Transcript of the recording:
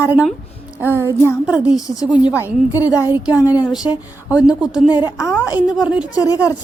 കാരണം ഞാൻ പ്രതീക്ഷിച്ചു കുഞ്ഞ് ഭയങ്കര ഇതായിരിക്കും അങ്ങനെയാണ്. പക്ഷേ ഒന്ന് കുത്തുന്നേരെ ആ എന്ന് പറഞ്ഞൊരു ചെറിയ കരച്ചിൽ.